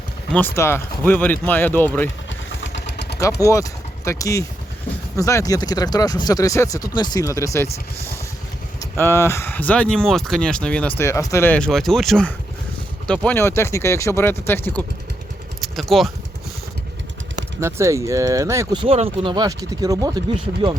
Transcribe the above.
Моста, виворіт має добрий. Капот такий. Ну, знаєте, є такі трактора, що все трясеться, тут не сильно трясеться. А, задній мост, звісно, він оставляє желать лучшего. То поняла техніка, якщо берете техніку тако на якусь оранку, на важкі такі роботи, більш об'ємні.